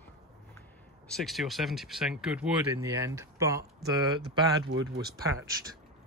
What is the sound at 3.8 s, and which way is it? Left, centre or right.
Speech, right.